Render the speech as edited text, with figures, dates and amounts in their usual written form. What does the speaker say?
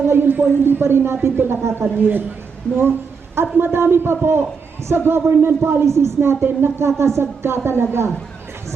Ngayon po, hindi pa rin natin ito nakakamit. No? At madami pa po sa government policies natin nakakasagka talaga.